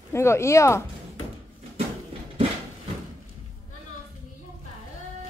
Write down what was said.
Nó gọi yêu.